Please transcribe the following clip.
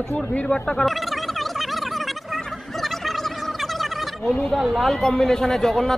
প্রচুর ভিড় ভাট্টা, কারণ হলুদ আর লাল কম্বিনেশনে জগন্নাথ।